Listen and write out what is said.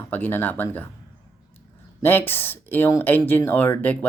Pag hinanapan ka. Next, yung engine or deck.